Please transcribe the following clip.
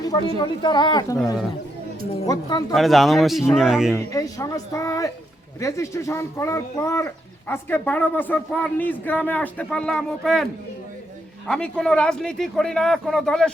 বাড়ি ললিতারহাট। অত্যন্ত আরে জানো মই চিনি নালাগে। এই সংস্থায় রেজিস্ট্রেশন করার পর আজকে 12 বছর পর নিজ গ্রামে আসতে পারলাম ওপেন। আমি কোনো রাজনীতি করি না, কোনো দলের।